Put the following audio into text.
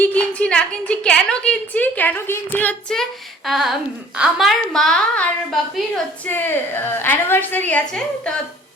কি কিনছি না কিনছি, কেন কিনছি, কেন কিনছি হচ্ছে আমার মা আর বাপির হচ্ছে অ্যানিভার্সারি আছে, তো।